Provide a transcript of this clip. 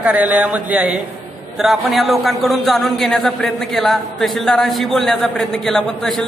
कार्यालयामधली आहे. तर आपण या लोकांकडून जाणून घेण्याचा प्रयत्न केला, तहसीलदारांशी बोलण्याचा प्रयत्न केला, पण तहसीलदार.